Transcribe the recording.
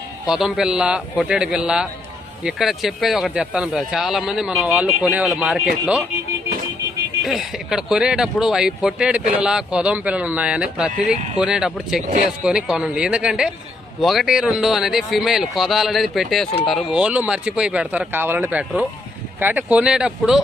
కొదం పిల్ల, పొట్టేడు పిల్ల. ఇక్కడ చెప్పేది ఒకటి చెప్తాను బ్రదర్. చాలా మంది మన వాళ్ళు కొనేవాళ్ళు మార్కెట్లో ఇక్కడ కొనేటప్పుడు అవి పొట్టేడు పిల్లల కొదం పిల్లలు ఉన్నాయని ప్రతిదీ కొనేటప్పుడు చెక్ చేసుకొని కొనండి. ఎందుకంటే 1, 2 అనేది ఫిమేల్ కొదాలు అనేది పెట్టేసి ఉంటారు, వాళ్ళు మర్చిపోయి పెడతారు, కావాలని పెట్టరు. కాబట్టి కొనేటప్పుడు.